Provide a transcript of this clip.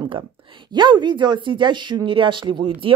Я увидела сидящую неряшливую девушку.